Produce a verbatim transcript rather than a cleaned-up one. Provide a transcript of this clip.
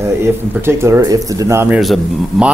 Uh, if, in particular, if the denominator is a